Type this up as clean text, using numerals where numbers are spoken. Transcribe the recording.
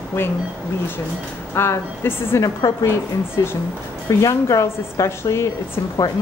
Wing lesion. This is an appropriate incision. For young girls especially, it's important.